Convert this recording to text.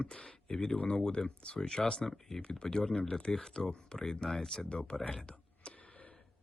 Я вірю, воно буде своєчасним і підбадьоренням для тих, хто приєднається до перегляду.